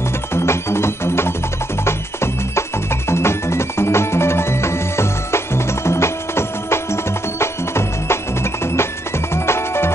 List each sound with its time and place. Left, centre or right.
0.3 s music: left